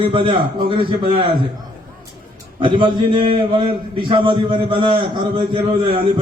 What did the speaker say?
બધા કોંગ્રેસે બનાવ્યા છે. અજમલજીને વળે ડીસામાંથી વળે બનાવ્યા, કારોબારી ચેરમેન બનાવ્યા અને.